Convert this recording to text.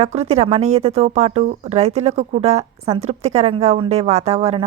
ప్రకృతి రమణీయతతో పాటు రైతులకు కూడా సంతృప్తికరంగా ఉండే వాతావరణం.